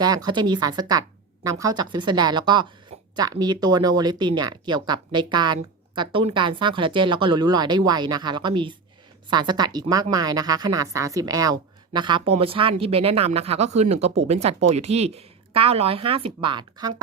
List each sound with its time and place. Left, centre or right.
0.0 s speech: centre